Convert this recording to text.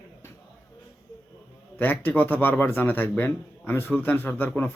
তো একটি কথা বারবার জানে থাকবেন, আমি সুলতান সর্দার কোনো।